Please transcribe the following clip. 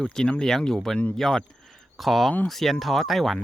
ดูดกินน้ำเลี้ยงอยู่บนยอด ของเซียนท้อไต้หวัน